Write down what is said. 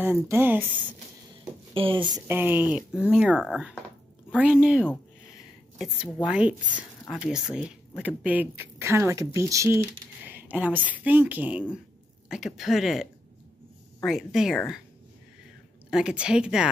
And this is a mirror, brand new. It's white, obviously, like a big, kind of like a beachy. And I was thinking I could put it right there. And I could take that.